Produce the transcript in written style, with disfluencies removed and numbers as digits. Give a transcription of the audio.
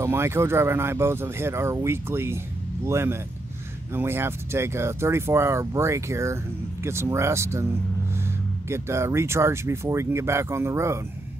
So my co-driver and I both have hit our weekly limit, and we have to take a 34-hour break here and get some rest and get recharged before we can get back on the road.